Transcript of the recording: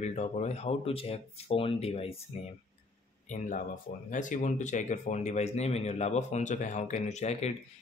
We'll talk about how to check phone device name in Lava phone. Guys, you want to check your phone device name in your Lava phone, so how can you check it?